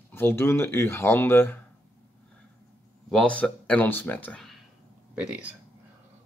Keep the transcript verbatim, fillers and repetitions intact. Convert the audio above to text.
Voldoende uw handen wassen en ontsmetten. Bij deze.